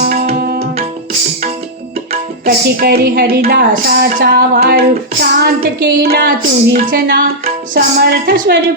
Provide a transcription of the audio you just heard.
कथी करी हरिदासाचा वारू शांत केला तुम्हीच ना. समर्थ स्वरूप.